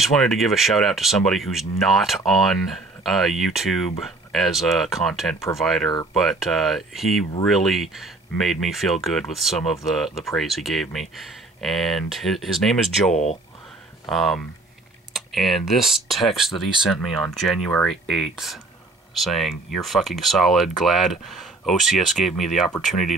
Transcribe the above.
Just wanted to give a shout out to somebody who's not on YouTube as a content provider, but he really made me feel good with some of the praise he gave me. And his name is Joel. And this text that he sent me on January 8th saying, "You're fucking solid, glad OCS gave me the opportunity